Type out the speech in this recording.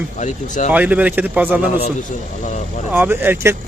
Aleykümselam. Hayırlı bereketli pazarlar olsun. Allah razı olsun. Allah var etsin. Abi erkek.